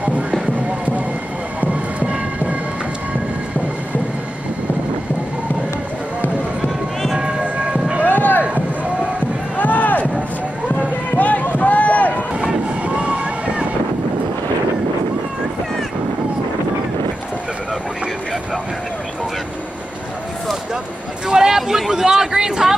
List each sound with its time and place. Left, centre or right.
1.6 s a sound: right
7.2 s music: right
8.0 s rowboat: left
9.6 s run: left
11.1 s run: left
12.4 s vehicle: right
21.3 s a sound: centre